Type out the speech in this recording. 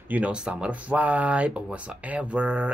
You know, summer vibe or whatsoever.